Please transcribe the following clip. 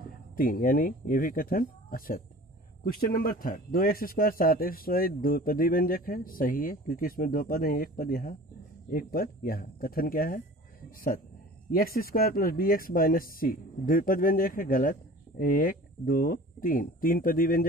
3, यानी ये भी कथन असत्य। Question number third, 2x² 7xy दो पदी व्यंजक है, सही है, क्योंकि इसमें दो पद हैं, एक पद यहाँ एक पद यहाँ। कथन क्या है? सत्य। X square plus b x minus c द्विपद व्यंजक है, गलत। 1 2 3, तीन पदी व्यंजक।